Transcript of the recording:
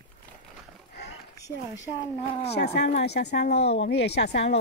下山了，下山了，下山喽！我们也下山喽。